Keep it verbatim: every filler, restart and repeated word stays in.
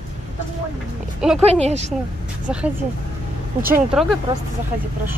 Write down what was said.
Это мой. Ну, конечно. Заходи. Ничего не трогай, просто заходи, прошу.